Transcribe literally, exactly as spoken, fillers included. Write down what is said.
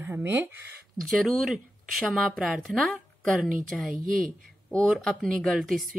हमें जरूर क्षमा प्रार्थना करनी चाहिए और अपनी गलती।